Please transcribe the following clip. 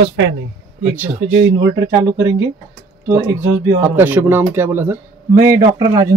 Fan है, exhaust पे जो इन्वर्टर चालू करेंगे तो एग्जॉस्ट भी ऑन। आपका शुभ नाम क्या बोला सर? मैं डॉक्टर राजेंद्र।